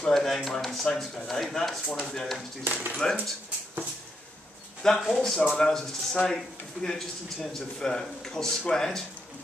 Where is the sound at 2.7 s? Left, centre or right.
Right.